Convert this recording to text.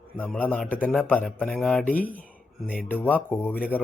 നമ്മളെ നാട്ടിൽ തന്നെ പരപ്പനങ്ങാടി, നെടുവ, കോവിലക.